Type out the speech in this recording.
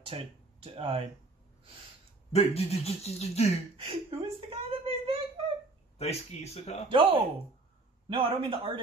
Who is the guy that made Vanguard? Daisuke Isuka? No! No, I don't mean the artist.